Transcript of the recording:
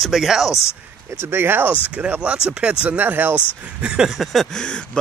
It's a big house. It's a big house. Could have lots of pets in that house.